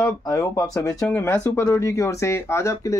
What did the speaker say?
I hope आप सब अच्छे होंगे। मैं सुपर ऑडियो की ओर से आज आपके लिए।